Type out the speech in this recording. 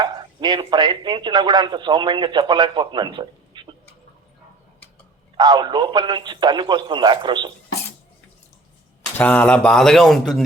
నేను ప్రయత్నించినా కూడా అంత సౌమ్యంగా చెప్పలేకపోతున్నాను సార్. ఆ లోపల నుంచి తన్నుకొస్తుంది ఆక్రోశం. చాలా బాధగా ఉంటుంది.